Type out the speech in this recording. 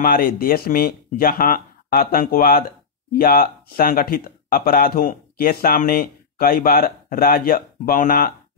हमारे देश में जहां आतंकवाद या संगठित अपराधों के सामने कई बार राज्य बौना।